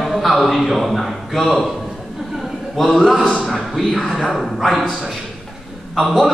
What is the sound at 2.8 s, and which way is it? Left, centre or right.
Speech, centre.